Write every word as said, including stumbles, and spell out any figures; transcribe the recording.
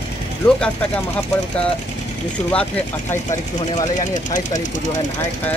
लोक आस्था का महापर्व का जो शुरुआत है अट्ठाईस तारीख से होने वाला है, यानी अट्ठाईस तारीख को जो है नहाए खाए।